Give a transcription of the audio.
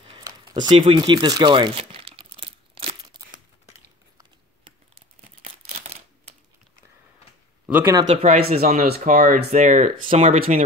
Let's see if we can keep this going. Looking up the prices on those cards, they're somewhere between the